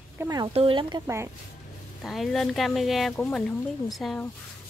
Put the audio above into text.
Cái màu tươi lắm các bạn. Tại lên camera của mình không biết làm sao.